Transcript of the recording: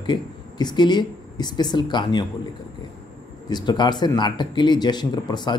के किसके लिए? स्पेशल कहानियों को लेकर के। जिस प्रकार से नाटक के लिए जयशंकर प्रसाद।